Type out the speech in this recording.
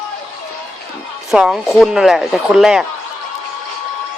สองคุณนั่นแหละ แต่คนแรก